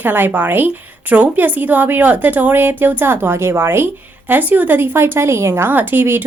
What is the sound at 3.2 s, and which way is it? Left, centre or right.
Speech, right.